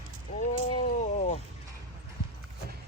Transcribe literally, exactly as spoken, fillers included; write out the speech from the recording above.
โอ้